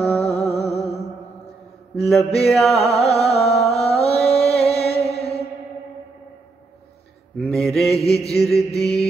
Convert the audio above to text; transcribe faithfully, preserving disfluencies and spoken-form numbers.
लभिया मेरे हिजर दी।